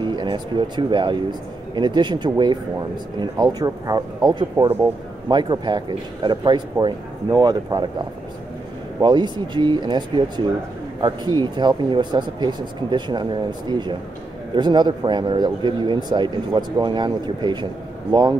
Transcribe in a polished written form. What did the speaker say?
And SpO2 values, in addition to waveforms, in an ultraportable micropackage at a price point no other product offers. While ECG and SpO2 are key to helping you assess a patient's condition under anesthesia, there's another parameter that will give you insight into what's going on with your patient long